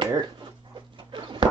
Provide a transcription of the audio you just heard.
There.